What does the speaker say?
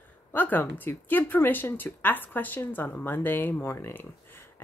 Welcome to Give Permission to Ask Questions on a Monday morning.